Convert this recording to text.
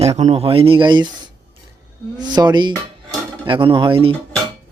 এখনও হয়নি guys, sorry, এখনও হয়নি।